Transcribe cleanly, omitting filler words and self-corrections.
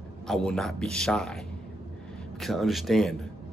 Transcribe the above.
I will not be shy because I understand.